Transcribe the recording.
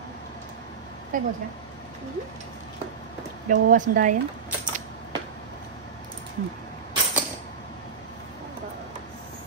Kay boss ka? Gawas mo dayon.